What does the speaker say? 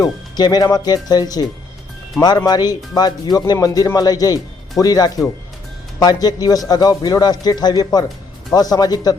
કેમેરામાં કેદ થયેલ છે. માર મારી બાદ યુવકને મંદિરમાં લઈ જઈ પૂરી રાખ્યો. પાંચેક દિવસ અગાઉ ભિલોડા સ્ટેટ હાઈવે પર અસામાજિક તત્વો.